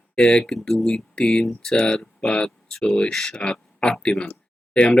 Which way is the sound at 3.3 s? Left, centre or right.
Centre.